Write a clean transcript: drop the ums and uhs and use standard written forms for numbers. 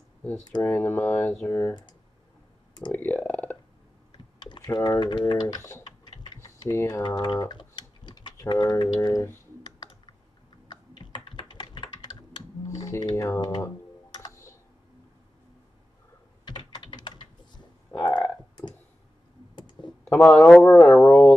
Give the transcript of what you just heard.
This randomizer. We got Chargers, Seahawks, Chargers, Seahawks. All right. Come on over and roll.